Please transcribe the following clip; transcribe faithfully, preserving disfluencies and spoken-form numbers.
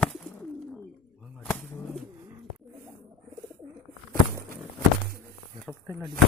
வாங்க, அடிக்குது பாருங்க. இரட்டையில் அடிக்குது.